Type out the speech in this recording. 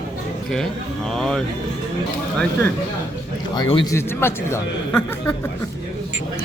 오케이. 아, 맛있지? 아, 여기 진짜 찐맛집이다.